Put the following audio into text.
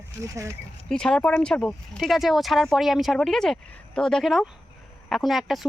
তুই ছাড়ার পর আমি ছাড়বো, ঠিক আছে? ও ছাড়ার পরেই আমি ছাড়বো, ঠিক আছে? তো দেখে নাও, এখনও একটা।